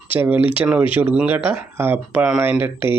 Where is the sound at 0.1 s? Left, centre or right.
Centre.